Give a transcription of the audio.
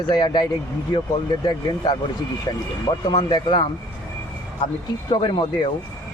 যাইয়া direct video call দিয়ে দেখবেন, তারপরে চিকিৎসা নেবেন। বর্তমান দেখলাম আপনি টিকটকের মধ্যেও।